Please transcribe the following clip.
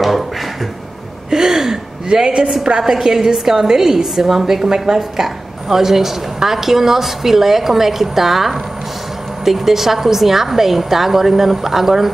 Gente, esse prato aqui ele disse que é uma delícia. Vamos ver como é que vai ficar. Ó, gente, aqui o nosso filé, como é que tá. Tem que deixar cozinhar bem, tá? Agora ainda não, agora não.